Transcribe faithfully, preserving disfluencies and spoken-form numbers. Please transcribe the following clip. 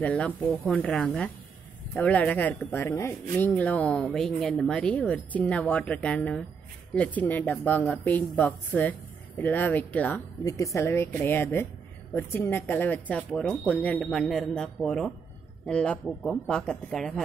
இதெல்லாம் போகுன்றாங்க. எவ்வளோ அழகாக இருக்குது பாருங்கள். நீங்களும் வைங்க இந்த மாதிரி ஒரு சின்ன வாட்டர் can இல்லை சின்ன டப்பாங்க, பெயிண்ட் பாக்ஸு இதெல்லாம் வைக்கலாம். இதுக்கு செலவே கிடையாது. ஒரு சின்ன களை வச்சா போகிறோம், கொஞ்சோண்டு மண் இருந்தால் போகிறோம், நல்லா பூக்கும், பார்க்கறதுக்கு அழகாக.